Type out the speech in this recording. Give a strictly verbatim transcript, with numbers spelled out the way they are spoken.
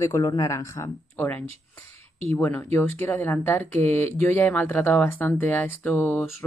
De color naranja, orange. Y bueno, yo os quiero adelantar que yo ya he maltratado bastante a estos.